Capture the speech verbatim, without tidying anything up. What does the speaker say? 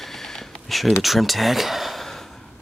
Let me show you the trim tag.